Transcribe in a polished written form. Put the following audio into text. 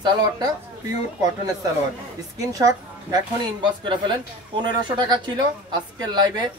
সালোয়ারটা পিওর কটনের সালোয়ার। স্ক্রিনশট এখনই ইনবক্স করে ফেলেন। 1500 টাকা ছিল, আজকের লাইভে।